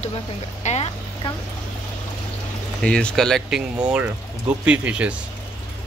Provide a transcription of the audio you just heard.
To my finger. Come. He is collecting more guppy fishes.